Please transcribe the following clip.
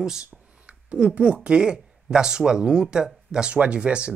O porquê da sua luta, da sua adversidade.